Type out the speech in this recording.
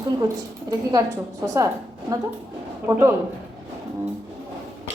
করছি। এটা কি কাটছো? শসা না তো পটল?